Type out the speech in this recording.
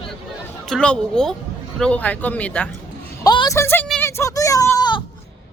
둘러보고 그러고 갈 겁니다. 선생님, 저도요.